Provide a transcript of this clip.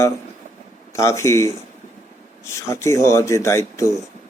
তাকে সাথী হওয়ার যে দায়িত্ব।